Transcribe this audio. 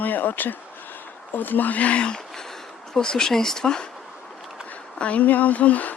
Moje oczy odmawiają posłuszeństwa. A i miałam wam